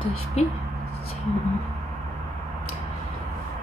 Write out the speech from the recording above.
다시피.